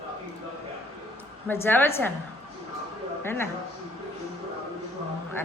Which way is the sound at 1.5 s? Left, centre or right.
Centre.